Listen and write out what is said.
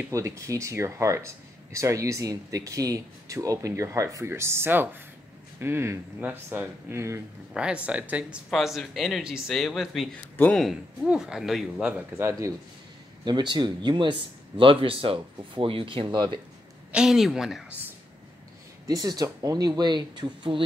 People the key to your heart. You start using the key to open your heart for yourself. Left side, right side. Take this positive energy. Say it with me. Boom. Woo, I know you love it because I do. Number two, you must love yourself before you can love anyone else. This is the only way to fully